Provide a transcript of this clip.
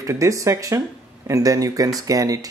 To this section, and then you can scan it.